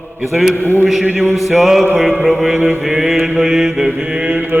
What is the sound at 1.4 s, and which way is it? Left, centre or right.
Music, centre.